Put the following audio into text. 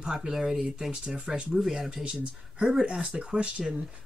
Popularity thanks to fresh movie adaptations, Herbert asked the question,